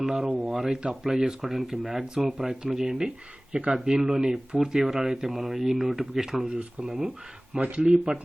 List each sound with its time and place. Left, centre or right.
0.0 s speech: centre
3.5 s speech: right
3.8 s speech: centre